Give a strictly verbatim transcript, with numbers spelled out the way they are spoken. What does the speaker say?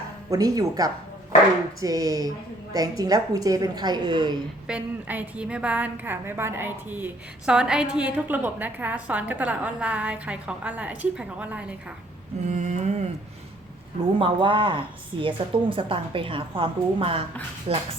วันนี้อยู่กับครูเจ แต่จริงๆแล้วครูเจเป็นใครเอ่ย เป็นไอทีแม่บ้านค่ะ แม่บ้านไอทีสอนไอทีทุกระบบนะคะ สอนการตลาดออนไลน์ ขายของออนไลน์ อาชีพขายของออนไลน์เลยค่ะ อืม รู้มาว่าเสียสตุ้งสตังค์ไปหาความรู้มาหลัก